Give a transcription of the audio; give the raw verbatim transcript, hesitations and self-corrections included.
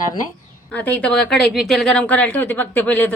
नाही. आता इथं बघा, कढईत मी तेल गरम करायला ठेवते, बघते पहिले.